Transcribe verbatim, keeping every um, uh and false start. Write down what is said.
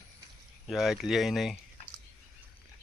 જો આ એટલી નહીં.